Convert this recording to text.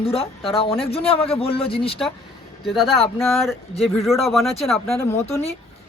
বন্ধুরা, তারা অনেকজনই আমাকে বললো জিনিসটা যে দাদা আপনার যে ভিডিওটা বানাচ্ছেন আপনার মতনই।